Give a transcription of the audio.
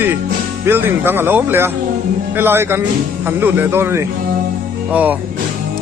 Building dang a lo awm leh a, helai kan han lut leh dawn a ni aw.